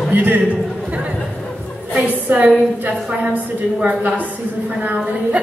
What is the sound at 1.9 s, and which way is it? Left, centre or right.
Speech, right.